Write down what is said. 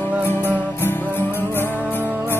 La la la la.